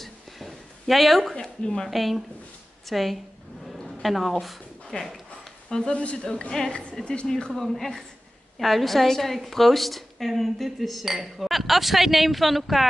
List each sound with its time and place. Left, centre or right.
0.0 s a sound: centre
1.3 s speech: centre
1.9 s a woman's voice: centre
4.9 s a woman's voice: centre
7.5 s a woman's voice: centre